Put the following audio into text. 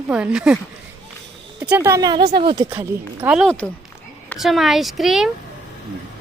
पण त्याच्यानंतर आम्ही आलोच नाही बहुतेक खाली. का आलो होतो? Ice cream.